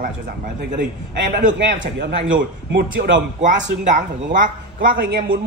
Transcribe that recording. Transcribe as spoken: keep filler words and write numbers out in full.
Lại cho dàn máy âm thanh gia đình. Em đã được nghe trải nghiệm âm thanh rồi, một triệu đồng quá xứng đáng phải không các bác? Các bác anh em muốn.